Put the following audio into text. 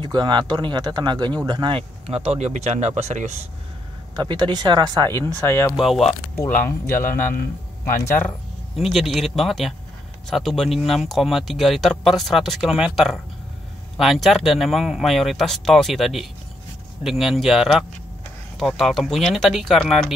Juga ngatur nih, katanya tenaganya udah naik. Nggak tahu dia bercanda apa serius. Tapi tadi saya rasain, saya bawa pulang jalanan lancar, ini jadi irit banget ya. 1:6,3 liter per 100 km. Lancar dan emang mayoritas tol sih tadi. Dengan jarak total tempuhnya ini tadi karena di